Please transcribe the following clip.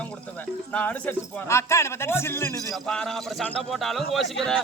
கொடுத்துவேன். நான் அனுசரிச்சு போறேன். அக்கா என்ன பார்த்தா சில்லுன்னுது. இங்க பாரு, அப்புறம் சண்டை போட்டாலும் கோசிக்கிற.